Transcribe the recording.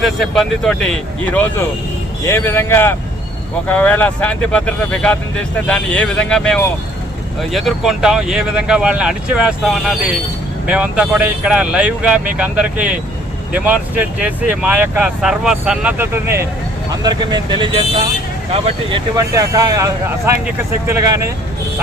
సిబ్బందితోటి ఈరోజు ఏ విధంగా ఒకవేళ శాంతి భద్రత విఘాతం చేస్తే దాన్ని ఏ విధంగా మేము ఎదుర్కొంటాం, ఏ విధంగా వాళ్ళని అణిచివేస్తాం అన్నది మేమంతా కూడా ఇక్కడ లైవ్గా మీకు అందరికీ డెమాన్స్ట్రేట్ చేసి మా యొక్క సర్వ సన్నద్ధతని అందరికీ మేము తెలియజేస్తాం. కాబట్టి ఎటువంటి అసాంఘిక శక్తులు కానీ